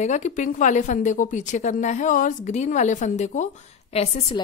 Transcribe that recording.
कि पिंक वाले फंदे को पीछे करना है और ग्रीन वाले फंदे को ऐसे सिलाई।